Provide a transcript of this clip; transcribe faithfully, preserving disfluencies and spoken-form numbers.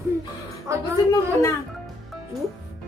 Ubusin mo muna. Hmm?